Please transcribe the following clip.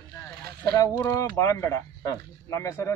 ಸರ, ಊರು ಬಾಳಂಬೇಡ. ನಮ್ಮ ಹೆಸರು.